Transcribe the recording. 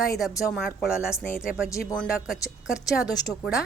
ಇದು ಅಬ್ಸರ್ವ್ ಮಾಡ್ಕೊಳ್ಳಲ್ಲ ಸ್ನೇಹಿತರೆ. ಬಜ್ಜಿ ಬೋಂಡ ಖರ್ಚಾದಷ್ಟು ಕೂಡ.